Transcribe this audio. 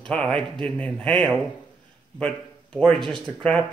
I didn't inhale, but boy, just the crap.